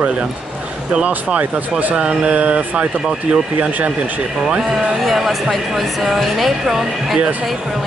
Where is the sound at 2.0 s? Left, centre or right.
Right.